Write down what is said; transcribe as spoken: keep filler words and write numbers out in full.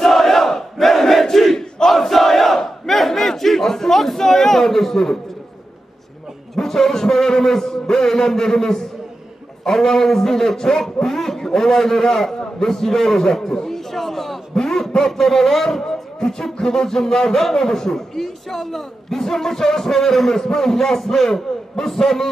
Aksa'ya, Mehmetçik Aksa'ya, Mehmetçik Aksa'ya. Kardeşlerim, bu çalışmalarımız, bu eylemlerimiz Allah'ın izniyle çok büyük olaylara vesile olacaktır. İnşallah. Büyük patlamalar küçük kıvılcımlardan oluşur. İnşallah. Bizim bu çalışmalarımız, bu ihlaslı, bu samimi